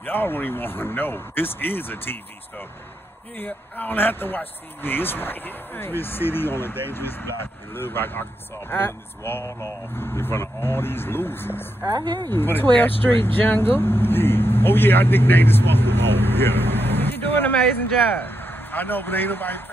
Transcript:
Y'all don't even want to know. This is a TV store. Yeah, I don't have to watch TV. It's right here. Dangerous city on a dangerous block in Little Rock, Arkansas, pulling this wall off in front of all these losers. I hear you. 12th Street Jungle. Yeah. Oh, yeah, I nicknamed this one the wall. Yeah. You do an amazing job. I know, but ain't nobody.